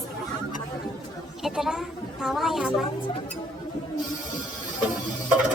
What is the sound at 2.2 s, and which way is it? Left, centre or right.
Speech, centre.